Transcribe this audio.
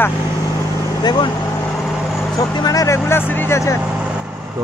দেখুন, শক্তিমানের regular series আছে।